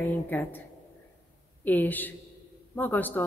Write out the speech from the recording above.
És magasztal.